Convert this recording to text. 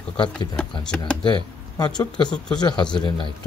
かかっているような感じなんで、まあ、ちょっとやそっとじゃ外れないと。